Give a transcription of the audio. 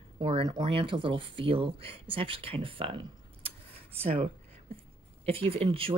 or an oriental little feel is actually kind of fun. So if you've enjoyed